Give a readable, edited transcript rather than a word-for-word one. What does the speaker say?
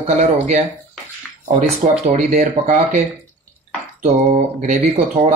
Colour हो गया है और इसको आप थोड़ी देर पका के तो ग्रेवी को थोड़ा।